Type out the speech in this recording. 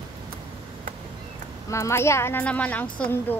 Mamaya na naman ang sundo.